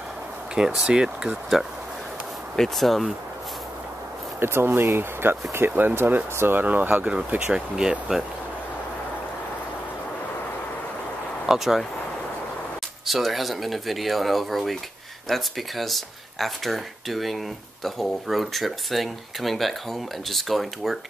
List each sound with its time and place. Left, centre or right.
0.6 s speech: centre
2.5 s speech: centre
4.4 s speech: right
7.3 s speech: centre
11.4 s speech: centre
13.0 s speech: centre